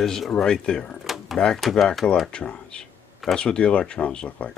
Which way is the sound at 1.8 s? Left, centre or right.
Centre.